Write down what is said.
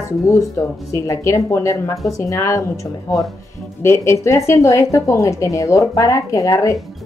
Su gusto. Si la quieren poner más cocinada, mucho mejor. Estoy haciendo esto con el tenedor para que agarre.